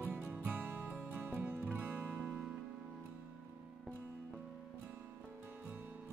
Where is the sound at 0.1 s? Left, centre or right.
Right.